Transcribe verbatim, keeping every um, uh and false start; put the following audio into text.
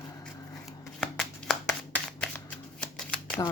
Так.